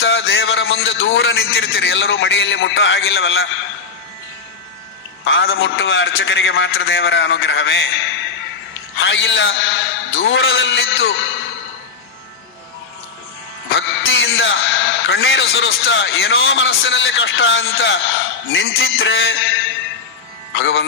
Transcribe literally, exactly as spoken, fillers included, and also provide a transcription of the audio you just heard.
ದೇವರ ಮುಂದೆ ದೂರ ನಿಂತಿರ್ತೀರಿ, ಎಲ್ಲರೂ ಮಡಿಯಲ್ಲಿ ಮುಟ್ಟೋ ಹಾಗಿಲ್ಲವಲ್ಲ. ಪಾದ ಮುಟ್ಟುವ ಅರ್ಚಕರಿಗೆ ಮಾತ್ರ ದೇವರ ಅನುಗ್ರಹವೇ. ಹಾಗಿಲ್ಲ, ದೂರದಲ್ಲಿದ್ದು ಭಕ್ತಿಯಿಂದ ಕಣ್ಣೀರು ಸುರಿಸ್ತಾ ಏನೋ ಮನಸ್ಸಿನಲ್ಲಿ ಕಷ್ಟ ಅಂತ ನಿಂತಿದ್ರೆ ಭಗವಂತ.